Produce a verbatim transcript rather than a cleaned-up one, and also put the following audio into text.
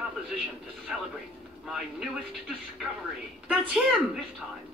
Composition to celebrate my newest discovery. That's him! This time.